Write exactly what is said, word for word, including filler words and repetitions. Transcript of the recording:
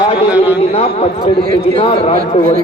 విరిగినా పచ్చడి తెగినా రాడ్డు.